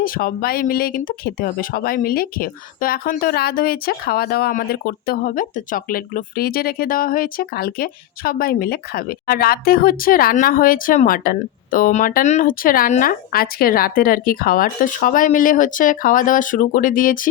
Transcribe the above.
সবাই মিলে কিন্তু খেতে হবে, সবাই মিলে খেও। তো এখন তো রাত হয়েছে, খাওয়া দাওয়া আমাদের করতে হবে। তো চকলেটগুলো ফ্রিজে রেখে দেওয়া হয়েছে, কালকে সবাই মিলে খাবে। আর রাতে হচ্ছে রান্না হয়েছে মাটন। তো মাটন হচ্ছে রান্না আজকে রাতের আর কি খাওয়ার। তো সবাই মিলে হচ্ছে খাওয়া দাওয়া শুরু করে দিয়েছি।